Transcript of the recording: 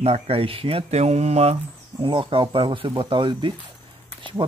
Na caixinha tem um local para você botar os bits. Deixa eu